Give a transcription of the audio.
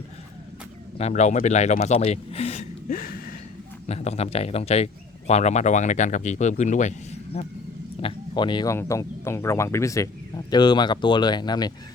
นะเราไม่เป็นไรเรามาซ่อมเอง นะต้องทำใจต้องใช้ความระมัดระวังในการขับขี่เพิ่มขึ้นด้วยนะครับ นะข้อนี้ก็ต้องระวังเป็นพิเศษนะเจอมากับตัวเลยนะครับนี่